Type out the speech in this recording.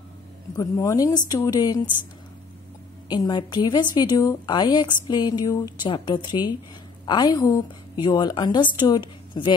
Good morning students. In my previous video, I explained you chapter 3. I hope you all understood.